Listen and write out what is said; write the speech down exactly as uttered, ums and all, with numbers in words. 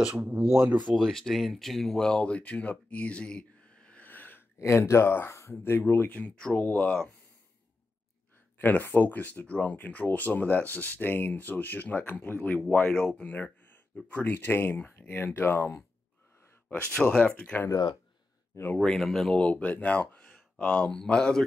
Wonderful. They stay in tune well. They tune up easy, and uh, they really control, uh, kind of focus the drum, control some of that sustain, so it's just not completely wide open. They're, they're pretty tame, and um, I still have to kind of, you know, rein them in a little bit. Now, um, my other